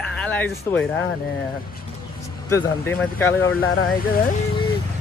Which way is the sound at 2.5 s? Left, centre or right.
Centre.